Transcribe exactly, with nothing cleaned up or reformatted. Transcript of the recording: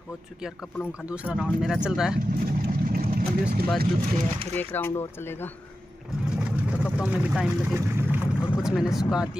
हो चुकी है और कपड़ों का दूसरा राउंड मेरा चल रहा है अभी। उसके बाद जूते है, फिर एक राउंड और चलेगा। तो कपड़ों में भी टाइम लगेगा और कुछ मैंने सुखा दिया।